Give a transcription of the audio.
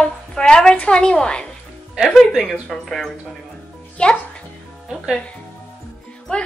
Forever 21. Everything is from Forever 21. Yep. Okay. We're